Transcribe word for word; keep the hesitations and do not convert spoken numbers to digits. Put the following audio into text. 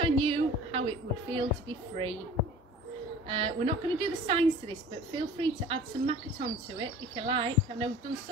I knew how it would feel to be free. Uh, we're not going to do the signs to this, but feel free to add some Makaton to it if you like. I know we've done